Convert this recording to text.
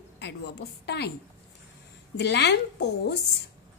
Adverb of time. The lamp post.